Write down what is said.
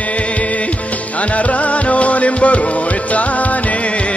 Anarraan oliin boruu ittaanii.